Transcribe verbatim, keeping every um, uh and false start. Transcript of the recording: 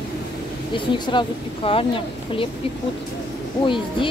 Здесь у них сразу пекарня, хлеб пекут. Ой, здесь.